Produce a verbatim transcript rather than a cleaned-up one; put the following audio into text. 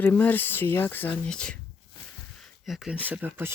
Примерз чи як за ніч. Як він себе почуває.